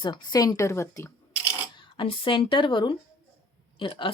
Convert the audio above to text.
सेंटरवरती आणि सेंटरवरून.